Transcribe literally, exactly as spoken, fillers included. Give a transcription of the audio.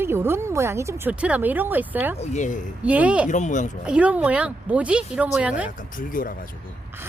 요런 모양이 좀 좋더라 뭐 이런 거 있어요? 어, 예. 예. 이런, 이런 모양 좋아요. 이런 모양? 뭐지? 이런 모양은? 제가 약간 불교라 가지고.